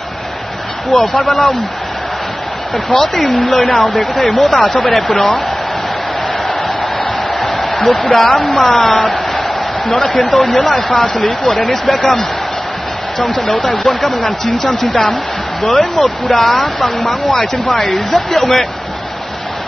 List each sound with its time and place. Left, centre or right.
1.1 s speech: centre
3.3 s speech: centre
6.2 s a sound: centre
7.8 s speech: centre
9.0 s a sound: centre
9.8 s speech: centre